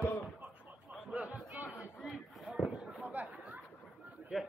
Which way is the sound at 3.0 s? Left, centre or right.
Right.